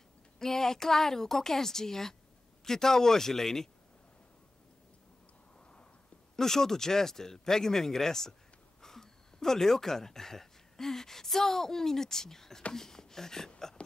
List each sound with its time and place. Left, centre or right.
0.4 s speech: centre
6.3 s speech: centre
13.8 s a sound: left